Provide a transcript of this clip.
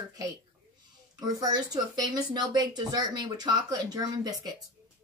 Cake. Refers to a famous no-bake dessert made with chocolate and German biscuits.